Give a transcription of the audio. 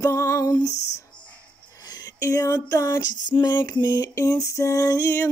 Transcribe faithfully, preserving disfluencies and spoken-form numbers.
Bones. Your touch, it's make me insane.